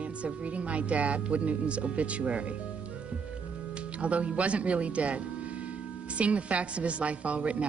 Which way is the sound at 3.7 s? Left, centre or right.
Right.